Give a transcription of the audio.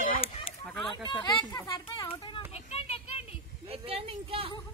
అక్కడ ఎక్కండి ఎక్కండి ఎక్కండి ఇంకా.